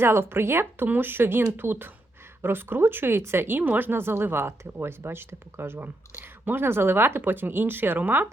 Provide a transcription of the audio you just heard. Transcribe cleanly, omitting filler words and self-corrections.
Взяла в проєкт, тому що він тут розкручується і можна заливати. Ось, бачите, покажу вам. Можна заливати потім інший аромат.